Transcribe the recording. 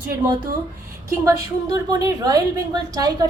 মতো কিংবা সুন্দরবনের রয়্যাল বেঙ্গল টাইগার।